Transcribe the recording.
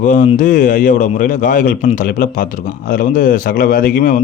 வந்து ஐயாவோட முறையில் காயகல்பன் தலைப்பில் பார்த்துருக்கோம். அதில் வந்து சகல வியாதிக்குமே வந்து.